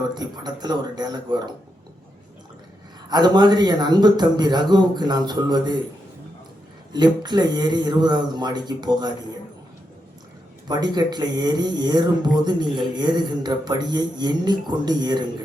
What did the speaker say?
படத்தில் ஒரு டைலாக் வரும். அது மாதிரி என் அன்பு தம்பி ரகுவுக்கு நான் சொல்வது, லிஃப்டில் ஏறி 20வது மாடிக்கு போகாதீங்க. படிக்கட்டில் ஏறி ஏறும்போது நீங்கள் ஏறுகின்ற படியை எண்ணிக்கொண்டு ஏறுங்கள்.